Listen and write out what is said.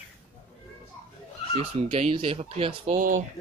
Here's some games here for PS4.